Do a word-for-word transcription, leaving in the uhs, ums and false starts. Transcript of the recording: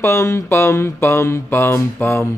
Bum, bum, bum, bum, bum.